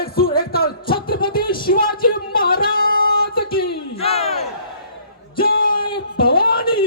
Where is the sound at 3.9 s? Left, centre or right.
Centre.